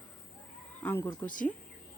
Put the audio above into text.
আঙ্গুর কুচি।